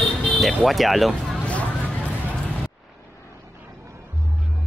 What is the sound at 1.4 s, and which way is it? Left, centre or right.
Vehicle, centre.